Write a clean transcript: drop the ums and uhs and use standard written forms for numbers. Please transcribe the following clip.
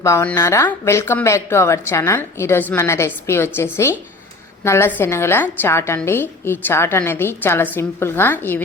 బాగున్నారా? Welcome back to our channel. ఈరోజు మన రెసిపీ వచ్చేసి నల్ల శనగల చాట్ అండి. ఈ చాట్ అనేది చాలా సింపుల్గా.